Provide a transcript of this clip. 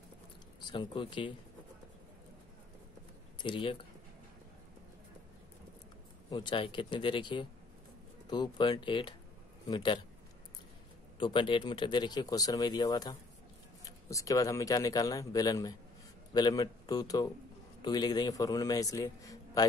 शंकु की तिर्यक ऊंचाई कितनी दे रखी है, 2.8 मीटर, 2.8 मीटर दे रखी है, क्वेश्चन में ही दिया हुआ था। उसके बाद हमें क्या निकालना है, बेलन में 2 तो 2 ही लिख देंगे फॉर्मूले में, इसलिए पाई।